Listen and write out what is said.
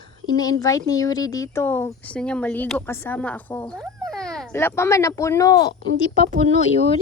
Ina-invite ni Yuri dito. Gusto niya maligo kasama ako. Wala pa man na puno. Hindi pa puno, Yuri.